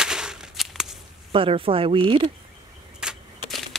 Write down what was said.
Butterfly weed.